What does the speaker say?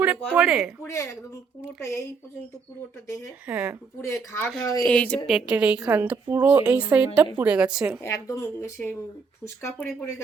পড়ে পুড়ে একদম পুরোটা এই পর্যন্ত পুরোটা দেহে পুড়ে ঘা ঘা হয়ে এই যে পেটের এইখানটা পুরো এই সাইডটা পুড়ে গেছে, একদম সেই ফুসকা পড়ে পড়ে।